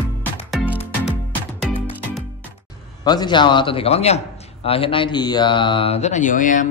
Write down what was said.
Vâng, xin chào toàn thể các bác nhé. Hiện nay thì rất là nhiều anh em.